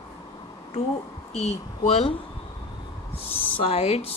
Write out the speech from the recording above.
Two equal sides.